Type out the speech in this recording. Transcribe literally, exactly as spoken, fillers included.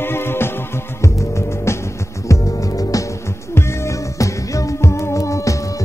William, William Boo.